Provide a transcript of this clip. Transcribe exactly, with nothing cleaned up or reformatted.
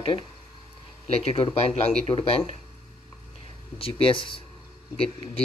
Latitude point, longitude point, G P S get.